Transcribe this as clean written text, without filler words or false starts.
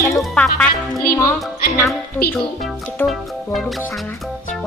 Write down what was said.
3, 4, 5, 6, 7, 7, 8, 9, 10.